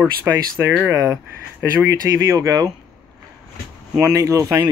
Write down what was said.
Space there is where your TV will go. One neat little thing.